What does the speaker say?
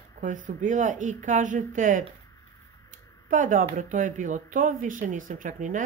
Koje su bila i kažete: pa dobro, to je bilo to, više nisam čak ni ne